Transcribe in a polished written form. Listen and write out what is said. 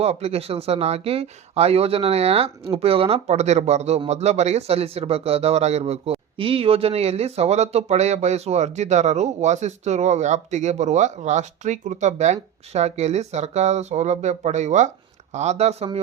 ಅಪ್ಲಿಕೇಶನ್ಸನ್ನು ಹಾಕಿ ಆ ಯೋಜನೆಯ ಉಪಯೋಗನ ಪಡೆದಿರಬಾರ್ದು, ಮೊದಲ ಬಾರಿಗೆ ಸಲ್ಲಿಸಿರಬೇಕು ಅದವರಾಗಿರಬೇಕು. ಈ ಯೋಜನೆಯಲ್ಲಿ ಸವಲತ್ತು ಪಡೆಯ ಬಯಸುವ ಅರ್ಜಿದಾರರು ವಾಸಿಸುತ್ತಿರುವ ವ್ಯಾಪ್ತಿಗೆ ಬರುವ ರಾಷ್ಟ್ರೀಕೃತ ಬ್ಯಾಂಕ್ ಶಾಖೆಯಲ್ಲಿ ಸರ್ಕಾರದ ಸೌಲಭ್ಯ ಪಡೆಯುವ ಆಧಾರ್.